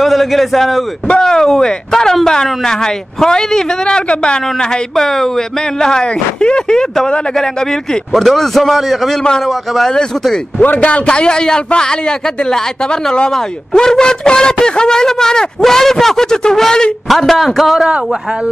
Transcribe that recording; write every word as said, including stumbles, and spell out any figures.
Dabada la gelaysaan oge. Boowe, qaran baanu nahay, hooyadii federaalka baanu nahay. Boowe, mayn lahayen dabada la galeen qabiilkii. War dowladda Soomaaliya qabiil maahana, waa qabaa'ile isku tegey. War Gaalkacyo iyo Alfaa Caliyaa ka dilaacay, tabarna looma hayo. War waad waalatii, khawayle maane, waali baa ku jirta, waali. Haddaan ka horaa waxaa.